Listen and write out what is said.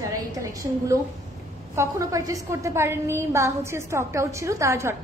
যারা এই কালেকশনগুলো কখনো পারচেস করতে পারেননি বা হচ্ছে স্টক আউট ছিল, তারা ঝটপট।